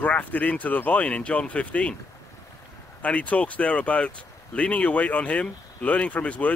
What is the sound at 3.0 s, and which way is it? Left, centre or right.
Speech, left.